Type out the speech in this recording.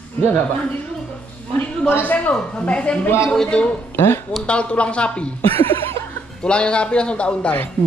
Dia nggak, Pak? Mandi dulu bonceng lo, sampai SMP. Dulu aku itu untal tulang sapi. Tulangnya sapi langsung tak untal.